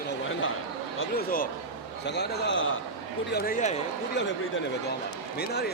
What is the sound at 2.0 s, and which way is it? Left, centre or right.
Speech, left.